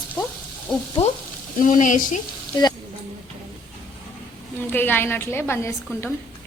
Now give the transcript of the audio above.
ఉప్పు నూనె వేసి ఇంకా ఇక అయినట్లే బంద్ చేసుకుంటాం.